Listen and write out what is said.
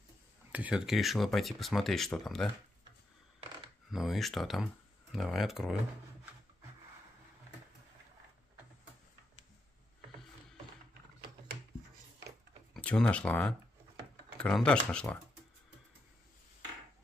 Ты все-таки решила пойти посмотреть, что там, да? Ну и что там? Давай открою. Чего нашла, а? Карандаш нашла.